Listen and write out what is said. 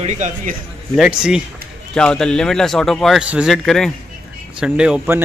Let's see क्या होता है। Limitless auto parts visit करें, संडे ओपन।